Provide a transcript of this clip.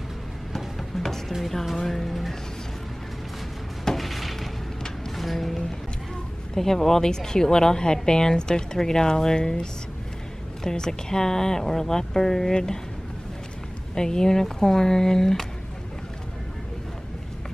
It's $3. 3. They have all these cute little headbands. They're $3. There's a cat or a leopard, a unicorn.